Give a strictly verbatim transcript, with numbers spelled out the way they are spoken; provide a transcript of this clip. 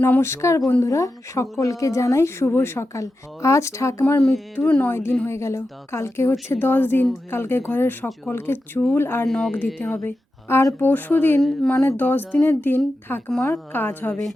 নমস্কার বন্ধুরা, সকলকে জানাই শুভ সকাল। আজ ঠাকুমার মৃত্যুর নয় দিন হয়ে গেল, কালকে হচ্ছে দশ দিন। কালকে ঘরের সকলকে চুল আর নখ দিতে হবে, আর পরশু দিন মানে দশ দিনের দিন ঠাকুমার কাজ হবে।